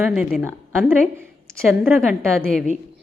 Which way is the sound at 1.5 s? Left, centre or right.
Centre.